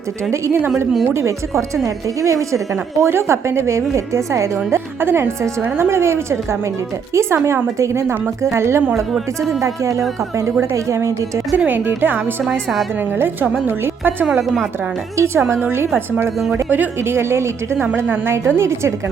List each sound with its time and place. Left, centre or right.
1.0 s a woman's voice: right
11.5 s a woman's voice: right